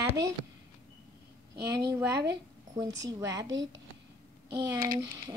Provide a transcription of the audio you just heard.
Rabbit, Annie Rabbit, Quincy Rabbit, and.